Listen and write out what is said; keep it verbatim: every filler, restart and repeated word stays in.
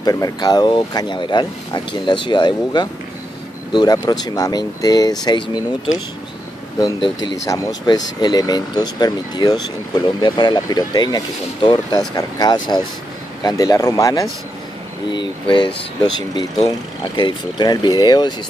Supermercado Cañaveral, aquí en la ciudad de Buga. Dura aproximadamente seis minutos, donde utilizamos pues elementos permitidos en Colombia para la pirotecnia, que son tortas, carcasas, candelas romanas. Y pues los invito a que disfruten el video. Si